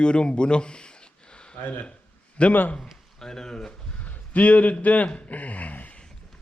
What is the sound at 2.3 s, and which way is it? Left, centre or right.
Speech, left.